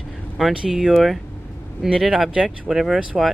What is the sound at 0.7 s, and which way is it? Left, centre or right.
Speech, centre.